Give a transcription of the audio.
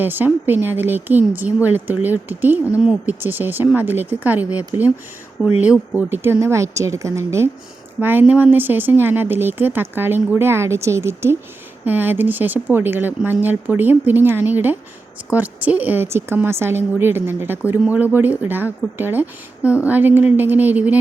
ശേഷം പിന്നെ അതിലേക്ക് ഇഞ്ചിയും വെളുത്തുള്ളിയും ഇട്ടിട്ട് ഒന്ന് മൂപ്പിച്ച ശേഷം അതിലേക്ക് കറിവേപ്പിലയും ഉള്ളി ഉപ്പും ഇട്ടിട്ട് ഒന്ന് വഴറ്റിയെടുക്കുന്നുണ്ട്. വഴന്ന് വന്ന ശേഷം ഞാൻ അതിലേക്ക് തക്കാളിയും കൂടി ആഡ് ചെയ്തിട്ട് അതിന് ശേഷം പൊടികൾ മഞ്ഞൾപ്പൊടിയും പിന്നെ ഞാനിവിടെ കുറച്ച് ചിക്കൻ മസാലയും കൂടി ഇടുന്നുണ്ട് കേട്ടോ. കുരുമുളക് പൊടി ഇടാം, കുട്ടികളെ ആരെങ്കിലും ഉണ്ടെങ്കിൽ എരിവിന്.